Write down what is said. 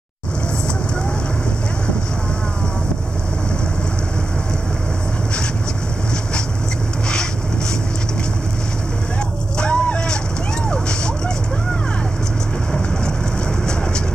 It's still going. Yeah. Wow.